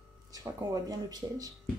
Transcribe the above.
Je crois qu'on voit bien le piège.